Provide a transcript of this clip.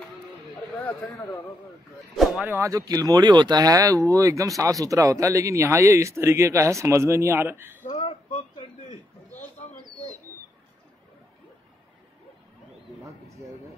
हमारे वहाँ जो किलमोड़ी होता है वो एकदम साफ सुथरा होता है, लेकिन यहाँ ये इस तरीके का है, समझ में नहीं आ रहा।